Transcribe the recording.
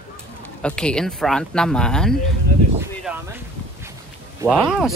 Okay, in front naman. Another sweet almond. Wow.